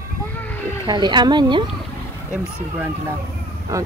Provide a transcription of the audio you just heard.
Kale, amannya? MC Brand Love.